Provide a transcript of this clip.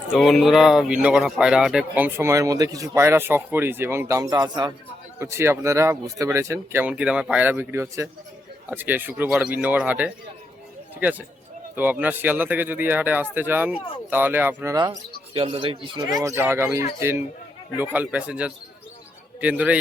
তো বন্ধুরা, বীরনগর পায়রা হাটে কম সময়ের মধ্যে কিছু পায়রা শখ করিয়েছি এবং দামটা আশা করছি আপনারা বুঝতে পেরেছেন কেমন কি দামে পায়রা বিক্রি হচ্ছে আজকে শুক্রবার বীরনগর হাটে। ঠিক আছে, তো আপনার শিয়ালদা থেকে যদি এই হাটে আসতে চান তাহলে আপনারা শিয়ালদা থেকে কৃষ্ণনগর আগামী train, local passenger train ধরে।